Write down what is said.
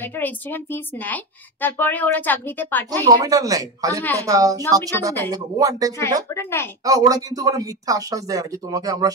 একটা রেজিস্ট্রেশন ফিস নেয়, তারপরে ওরা চাকরিতে পাঠায়। নমিনাল নেয়, 1000 টাকা, 700 টাকা এরকম ওয়ান টাইম। সেটা ওটা নেয়। ওরা কিন্তু কোনো মিথ্যা আশ্বাস দেয় না যে তোমাকে আমরা।